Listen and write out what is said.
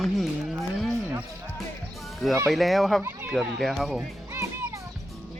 เกือบไปแล้วครับ เกือบอีกแล้วครับผม